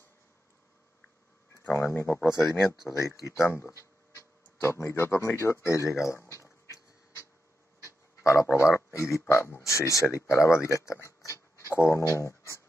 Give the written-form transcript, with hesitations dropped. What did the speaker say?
Con el mismo procedimiento de ir quitando tornillo a tornillo, he llegado al motor para probar y si se disparaba directamente con un